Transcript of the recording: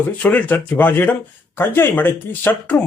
சுனில் தத் சிவாஜியிடம் கையை மடக்கி சற்று.